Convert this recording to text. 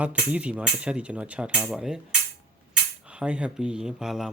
တပီးစီမှာတစ်ချက်စီကျွန်တော်ချထားပါတယ်။ Hi hat ပြီးရင်ဘာလာ။